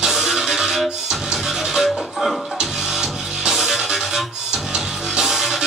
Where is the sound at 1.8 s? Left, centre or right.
Centre.